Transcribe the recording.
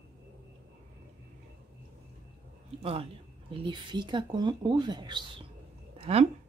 Olha, ele fica com o verso, tá?